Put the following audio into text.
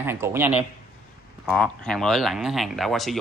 Hàng cũ nha anh em. Đó, hàng mới lẫn hàng đã qua sử dụng.